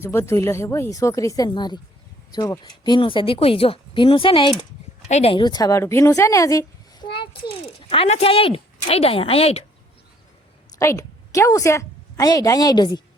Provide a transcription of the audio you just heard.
જો બધું લહે હોય. ઈ છોકરી છે ને મારી, જોવો ભીનું છે દીકુ, ઈ જો ભીનું છે ને, આઈડ આઈડ અહીં રૂછાવાળું ભીનું છે ને હજી. આ નથી, અહીંયા આઈડ આઈડ, અહીંયા અહીંયા આઈડ આઈડ. કેવું છે? અહીંયા આઈડ, અહીંયા આઈડ હજી.